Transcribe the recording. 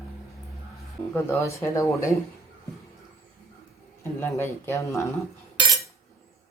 നമുക്ക് ദോശയുടെ കൂടെ എല്ലാം കഴിക്കാവുന്നതാണ്.